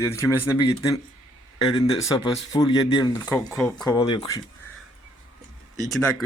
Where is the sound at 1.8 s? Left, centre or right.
Centre.